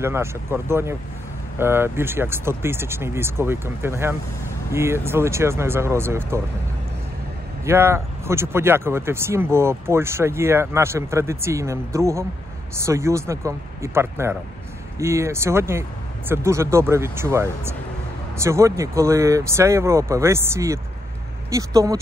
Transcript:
Для наших кордонів більш як 100-тисячний військовий контингент і з величезною загрозою вторгнення. Я хочу подякувати всім, бо Польща є нашим традиційним другом, союзником і партнером. І сьогодні це дуже добре відчувається. Сьогодні, коли вся Європа, весь світ, і в тому